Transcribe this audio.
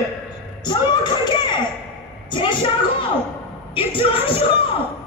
정확하게 제시하고 입증하시고.